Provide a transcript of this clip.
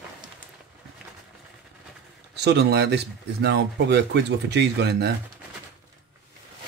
Suddenly, this is now probably a quid's worth of cheese gone in there.